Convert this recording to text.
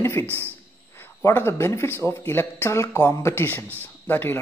Benefits. What are the benefits of electoral competitions that you will